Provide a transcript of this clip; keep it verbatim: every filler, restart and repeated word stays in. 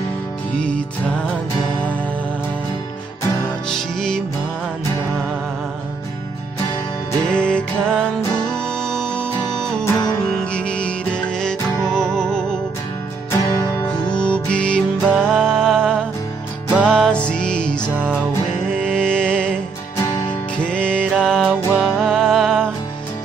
Gitangara c'Imana, reka ngungireko kubw'imbabazi zawe kera wa.